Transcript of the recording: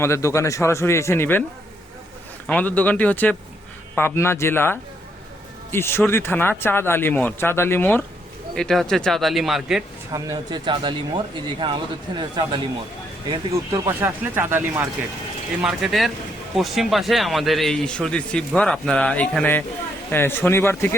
আমাদের দোকানে সরাসরি এসে নেবেন। আমাদের দোকানটি হচ্ছে পাবনা জেলা, ঈশ্বরদী থানা, চাঁদ আলী মোড়। চাঁদ আলী মোড়, এটা হচ্ছে চাঁদ আলী মার্কেট, সামনে হচ্ছে চাঁদ আলী মোড়। এই যে এখানে আলো দেখছেন, এটা চাঁদ আলী মোড়। এখান থেকে উত্তর পাশে আসলে চাঁদ আলী মার্কেট। এই মার্কেটের পশ্চিম পাশে আমাদের এই ঈশ্বরদীর ছিপঘর। আপনারা এখানে শনিবার থেকে